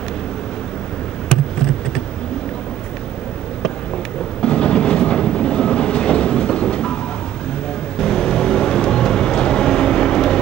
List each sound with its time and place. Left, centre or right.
1.3 s a sound: centre
4.4 s train: centre
8.0 s vehicle: centre